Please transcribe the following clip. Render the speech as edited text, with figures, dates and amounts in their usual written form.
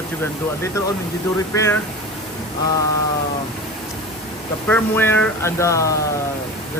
You can do. And later on, when you do repair, the firmware and the